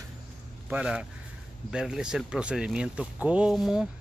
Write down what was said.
Para verles el procedimiento, cómo